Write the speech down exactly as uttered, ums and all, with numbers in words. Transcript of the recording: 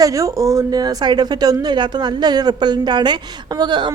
നല്ലൊരു side effect ഒന്നും ഇല്ലാത്ത നല്ലൊരു റിപ്പലന്റാണ്. നമുക്ക്.